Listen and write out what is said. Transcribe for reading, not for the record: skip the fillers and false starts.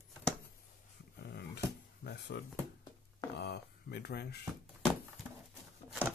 And method mid-range.